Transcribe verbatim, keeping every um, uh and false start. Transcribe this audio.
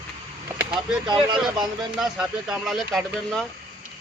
সাপে কামড়ালে বাঁধবেন না, সাপে কামড়ালে কাটবেন না।